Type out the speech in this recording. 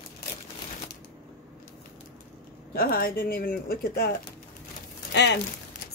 I didn't even look at that.